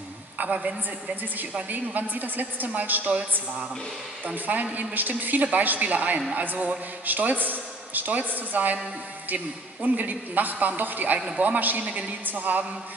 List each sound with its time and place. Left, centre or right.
0.4 s a woman's voice: right
4.7 s a man's voice: right
11.1 s a woman's voice: centre
11.4 s a man's voice: right